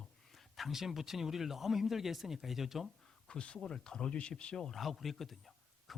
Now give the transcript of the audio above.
당신 부친이 우리를 너무 힘들게 했으니까 이제 좀 그 수고를 덜어주십시오 라고 그랬거든요. 그